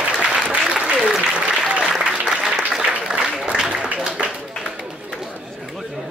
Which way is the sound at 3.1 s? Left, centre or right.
Right.